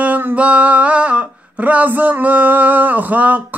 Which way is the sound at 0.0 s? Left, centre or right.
Right.